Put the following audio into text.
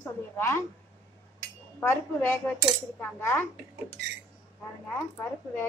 சொல்லிடுறேன். பருப்பு வேக வச்சு வச்சுருக்காங்க பாருங்க. பருப்பு வேக.